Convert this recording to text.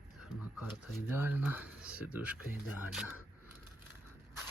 Карта ідеальна, сидушка ідеальна.